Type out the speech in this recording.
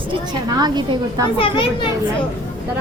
ಎಷ್ಟು ಚೆನ್ನಾಗಿದೆ ಗೊತ್ತಾ ಮಕ್ಕಳ ಬಟ್ಟೆ ಎಲ್ಲ.